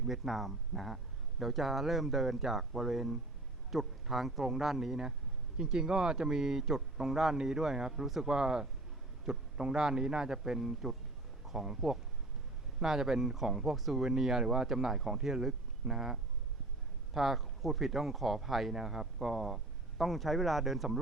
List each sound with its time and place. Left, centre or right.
0.0 s speech: centre
17.2 s speech: centre